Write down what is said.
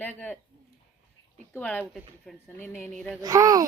ಇಕ್ಕು ಭಾಳ ಆಗ್ಬಿಟ್ಟೈತ್ರಿ ಫ್ರೆಂಡ್ಸ್. ನಿನ್ನೆ ನೀರಾಗ.